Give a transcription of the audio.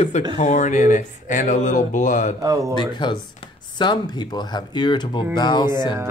With the corn in it and a little blood. Oh, Lord. Because some people have irritable bowel syndrome.